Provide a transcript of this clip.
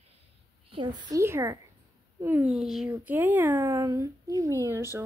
You can see her. Yes, you can. You being so